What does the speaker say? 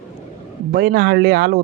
ಬೈನಹಳ್ಳಿ ಹಾಲು.